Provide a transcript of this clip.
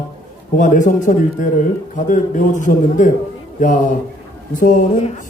봉화 내성천 일대를 가득 메워주셨는데, 야, 우선은